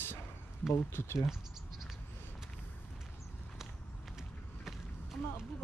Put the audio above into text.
Balık tutuyor. Ama bu